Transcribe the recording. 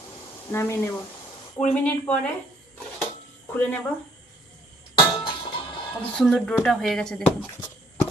নামিয়ে নেব। 20 মিনিট পরে খুলে নেব। কত সুন্দর ডোটা হয়ে গেছে দেখুন।